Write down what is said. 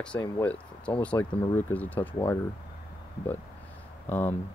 Same width. It's almost like the Marooka is a touch wider, but